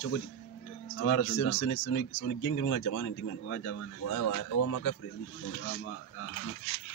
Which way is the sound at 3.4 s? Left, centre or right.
Left.